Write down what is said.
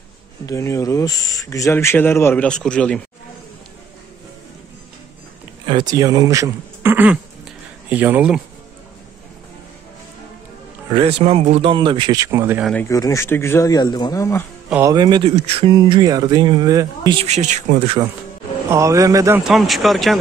Dönüyoruz. Güzel bir şeyler var. Biraz kurcalayayım. Evet, yanılmışım. Yanıldım. Resmen buradan da bir şey çıkmadı yani. Görünüşte güzel geldi bana ama AVM'de 3. yerdeyim ve hiçbir şey çıkmadı şu an. AVM'den tam çıkarken